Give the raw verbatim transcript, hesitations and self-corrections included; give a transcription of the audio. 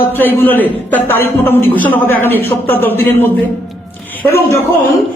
ট্রাইব্যুনালে তার তারিখ মোটামুটি ঘোষণা হবে আগামী এক সপ্তাহ দশ দিনের মধ্যে। এবং যখন